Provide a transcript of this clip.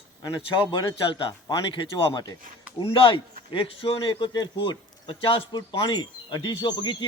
અને 6 બળદ ચાલતા પાણી ખેંચવા માટે. ઊંડાઈ 171 ફૂટ, 50 ફૂટ પાણી, 250 પગથિયા.